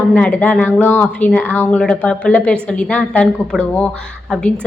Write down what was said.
ராம்நாடு தான், நாங்களும் அப்படின்னு அவங்களோட பிள்ளை பேர் சொல்லி தான் அத்தான்னு கூப்பிடுவோம் அப்படின்னு.